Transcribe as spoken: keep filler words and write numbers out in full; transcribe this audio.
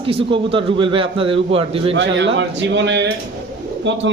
কিছু কবুতর রুবেল ভাই আপনাদের উপহার দিবে ইনশাআল্লাহ। ভাই, আমার জীবনে প্রথম।